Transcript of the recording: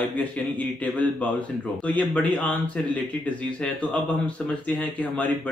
IBS यानी irritable bowel syndrome. तो ये बड़ी आंत से रिलेटेड डिजीज है। तो अब हम समझते हैं कि हमारी